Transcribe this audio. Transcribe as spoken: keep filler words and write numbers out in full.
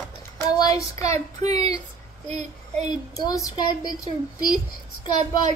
I like subscribe, please. And, and don't subscribe Mister Beast. Subscribe.